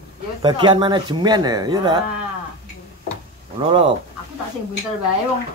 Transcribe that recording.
Bagian manajemen ya, iya ta? Nah, Ngono lho. Aku tak sing buntel bae wong.